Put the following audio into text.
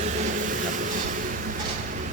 ครับ